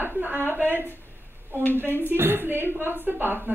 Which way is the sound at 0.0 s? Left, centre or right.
Right.